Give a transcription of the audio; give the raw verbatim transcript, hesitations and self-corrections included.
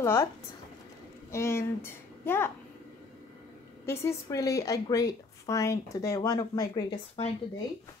A lot. And yeah, this is really a great find today, one of my greatest find today.